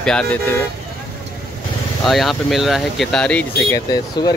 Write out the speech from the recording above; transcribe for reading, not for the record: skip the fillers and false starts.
प्यार देते हुए। और यहाँ पे मिल रहा है केतारी, जिसे कहते हैं शुगर।